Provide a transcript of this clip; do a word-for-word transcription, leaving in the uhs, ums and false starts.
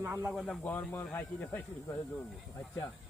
মামলা করলে গড় মর ফাঁসি ফাঁসি করে দৌড়বো। আচ্ছা।